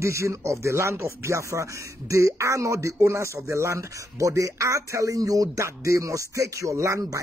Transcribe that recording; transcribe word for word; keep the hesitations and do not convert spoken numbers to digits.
Of the land of Biafra. They are not the owners of the land, but they are telling you that they must take your land by.